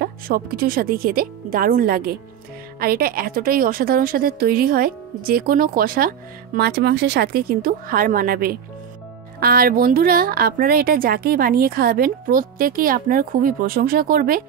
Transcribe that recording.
সব কিছুর সাথেই খেতে দারুণ লাগে। আর এটা এতটাই অসাধারণ স্বাদের তৈরি হয়, যে কোনো কষা মাছ মাংসের স্বাদকে কিন্তু হার মানাবে। আর বন্ধুরা, আপনারা এটা যাকেই বানিয়ে খাওয়াবেন প্রত্যেকেই আপনার খুবই প্রশংসা করবে।